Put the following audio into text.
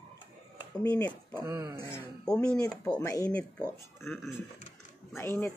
Uminit po. Uminit po, mainit po. Mainit.